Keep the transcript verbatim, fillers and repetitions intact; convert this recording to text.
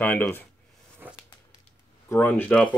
Kind of grunged up.